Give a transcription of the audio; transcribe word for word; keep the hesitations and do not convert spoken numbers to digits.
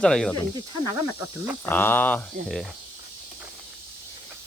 잖아, 이게 놔두면. 이제 차 나가면 또 들렀어. 아, 예.